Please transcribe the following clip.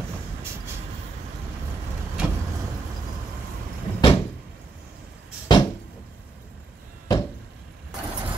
(no speech)